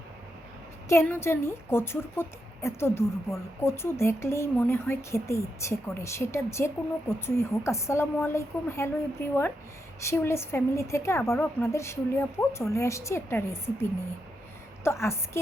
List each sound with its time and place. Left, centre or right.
0.9 s a woman's voice: centre
14.8 s a woman's voice: centre